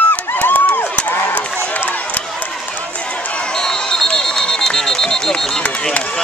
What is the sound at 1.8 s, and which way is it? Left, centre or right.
Run, left.